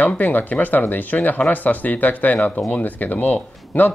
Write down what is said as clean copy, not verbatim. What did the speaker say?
ャンペーンが来ましたので、一緒にね、話させていただきたいなと思うんですけども、なん